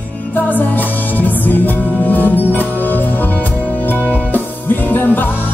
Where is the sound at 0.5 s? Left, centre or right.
Left.